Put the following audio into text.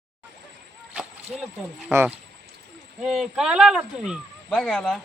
केलं चालू. हा. ए, काय आला तुम्ही? बघायला.